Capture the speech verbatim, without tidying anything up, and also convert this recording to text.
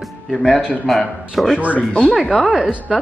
It matches my shorts. Shorties. Oh my gosh, that's